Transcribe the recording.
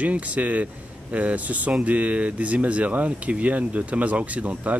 Ce sont des Imazighen qui viennent de Tamazgha occidentale.